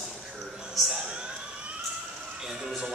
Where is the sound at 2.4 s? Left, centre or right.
Centre.